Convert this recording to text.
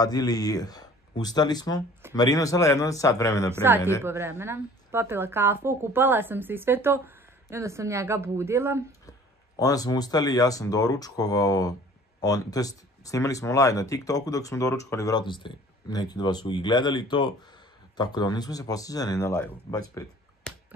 Radili, ustali smo. Marina ustala jedno sat vremena pre mene. Sat i po vremena. Popila kafu, okupala sam se i sve to. I onda sam njega budila. Onda smo ustali, ja sam doručkovao, to jest snimali smo live na TikToku dok smo doručkovali, verovatno ste neki od vas su i gledali to. Tako da nismo se posvađali na live-u, baci pet.